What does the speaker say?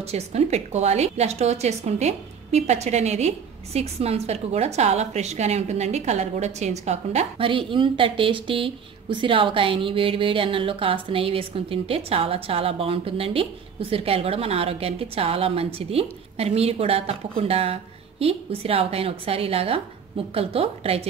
చేసుకుని పెట్టుకోవాలి. ఇలా స్టోర్ చేసుకుంటే మీ పచ్చడి అనేది 6 మంత్స్ వరకు కూడా చాలా ఫ్రెష్గానే ఉంటుందండి, కలర్ కూడా చేంజ్ కాకుండా. మరి ఇంత టేస్టీ ఉసిరావకాయని వేడి వేడి అన్నంలో కాస్త నెయ్యి వేసుకుని తింటే చాలా చాలా బాగుంటుందండి. ఉసిరికాయలు కూడా మన ఆరోగ్యానికి చాలా మంచిది. మరి మీరు కూడా తప్పకుండా ఈ ఉసిరావకాయని ఒకసారి ఇలాగా ముక్కలతో ట్రై.